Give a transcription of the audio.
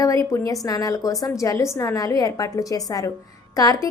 గోదావరి పుణ్య స్నానాల కోసం జల్లు స్నానాలు ఏర్పాట్లు చేశారు. కార్తీక.